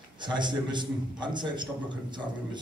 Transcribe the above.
Das heißt, wir müssen Panzer jetzt stoppen, man könnte sagen, wir müssen